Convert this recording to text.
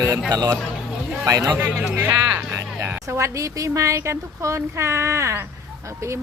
ริญตลอดไปเนาะ ค่ะ อาจจะ สวัสดีปีใหม่กันทุกคนค่ะปี